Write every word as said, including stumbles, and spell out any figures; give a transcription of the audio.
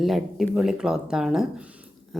അടിപൊളി ക്ലോത്താണ്.